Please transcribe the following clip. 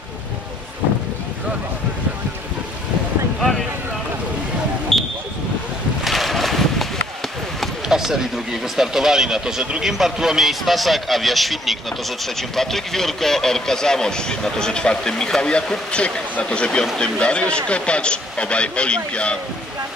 A w serii drugiej wystartowali na torze drugim Bartłomiej Stasak, Avia Świdnik, na torze trzecim Patryk Wiórko, Orka Zamość, na torze czwartym Michał Jakubczyk, na torze piątym Dariusz Kopacz, obaj Olimpia.